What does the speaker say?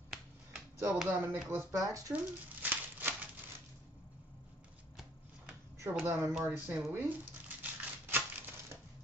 Double diamond Nicklas Backstrom. Triple diamond Marty St. Louis.